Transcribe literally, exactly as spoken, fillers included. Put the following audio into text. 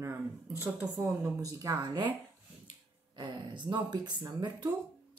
Un sottofondo musicale, eh, Snow Peaks Number two.